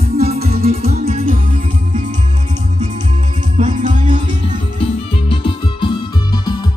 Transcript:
No me dijo ni adiós. Cuando yo vi.